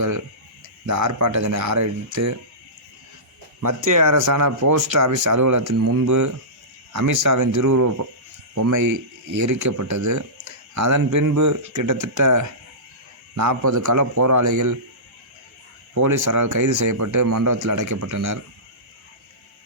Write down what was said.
இந்த ஆர்ப்பாட்டத்தினை ஆரம்பித்து மத்திய அரசான போஸ்ட் ஆஃபீஸ் அலுவலகத்தின் முன்பு அமித்ஷாவின் திருவுருவ பொம்மை எரிக்கப்பட்டது. அதன் பின்பு கிட்டத்தட்ட 40 கள போராளிகள் போலீசாரால் கைது செய்யப்பட்டு மண்டபத்தில் அடைக்கப்பட்டனர்.